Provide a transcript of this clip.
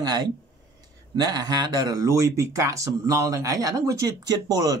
ឯងណា អាហារដែលរលួយពីកាកសំណល់ហ្នឹងឯង អាហ្នឹងវាជាជាតិពុល។